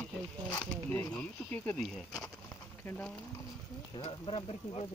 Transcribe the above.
नहीं मम्मी, तू क्या कर रही है? बराबर की।